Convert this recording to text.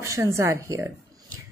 Options are here.